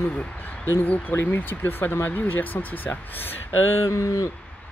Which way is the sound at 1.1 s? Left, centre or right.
Left.